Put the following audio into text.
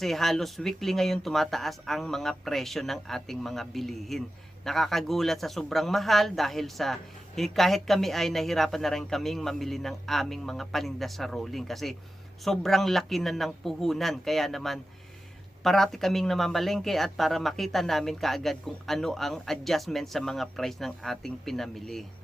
Halos weekly ngayon tumataas ang mga presyo ng ating mga bilihin. Nakakagulat sa sobrang mahal dahil sa kahit kami ay nahirapan na rin kaming mamili ng aming mga paninda sa rolling kasi sobrang laki na ng puhunan. Kaya naman parati kaming namamalengke at para makita namin kaagad kung ano ang adjustment sa mga price ng ating pinamili.